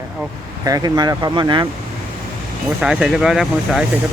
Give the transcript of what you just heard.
เอาแผงขึ้นมาแล้วพร้อมหม้อน้ำ หัวสายใส่เรียบร้อยแล้วหัวสายใส่เรียบ